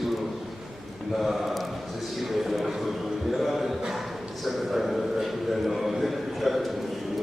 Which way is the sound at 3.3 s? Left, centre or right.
Centre.